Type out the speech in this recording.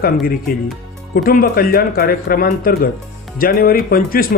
कामगिरी केली. कुटुंब कल्याण कार्यक्रमांतर्गत जानेवारी 25.